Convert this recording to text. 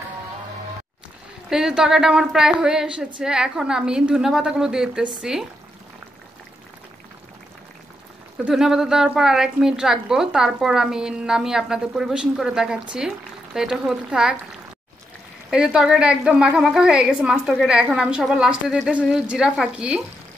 তো এই যে তরকারিটা আমার প্রায় হয়ে এসেছে, এখন আমি ধনিয়া পাতাগুলো দিয়ে দিতেছি। তো ধনিয়া পাতা দেওয়ার পর আর 1 মিনিট রাখবো, তারপর আমি নামিয়ে আপনাদের পরিবেশন করে দেখাচ্ছি। তো এটা হতে থাক। এই যে তরকারিটা একদম মাখা মাখা হয়ে গেছে মাছ তরকারিটা। এখন আমি সবার লাস্টে দিতেছি জিরা ফাঁকি।